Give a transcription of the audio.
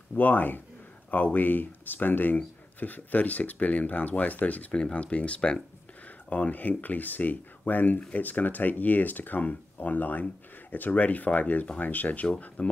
Why are we spending £36 billion? Why is £36 billion being spent on Hinkley C when it's going to take years to come online? It's already 5 years behind schedule.